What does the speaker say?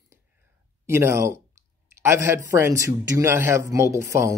You know, I've had friends who do not have mobile phones.